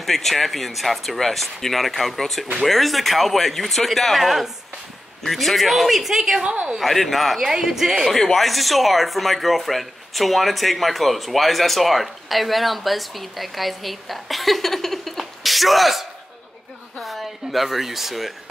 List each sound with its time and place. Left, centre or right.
0.0 s speech: centre
6.4 s a woman's voice: right
6.8 s speech: centre
7.4 s speech: centre
8.1 s speech: centre